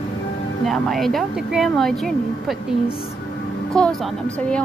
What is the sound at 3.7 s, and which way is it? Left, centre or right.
Speech, centre.